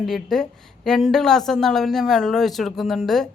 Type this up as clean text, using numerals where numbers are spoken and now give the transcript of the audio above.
വേണ്ടിയിട്ട് 2 ഗ്ലാസ് എന്ന അളവിൽ ഞാൻ വെള്ളം ഒഴിച്ചു കൊടുക്കുന്നുണ്ട്.